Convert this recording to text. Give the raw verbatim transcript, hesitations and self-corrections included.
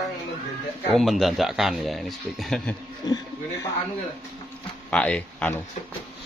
Oh, mendandakkan ya ini speaker. Ini Pak Anu ya. Pak E, anu.